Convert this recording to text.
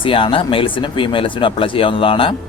ആണ്. മെയിൽസിനും ഫീമെയിൽസിനും അപ്ലൈ ചെയ്യാവുന്നതാണ്.